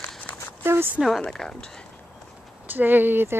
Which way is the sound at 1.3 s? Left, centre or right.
Centre.